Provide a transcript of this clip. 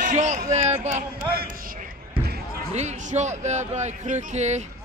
Shot there, but great shot there by Crookie.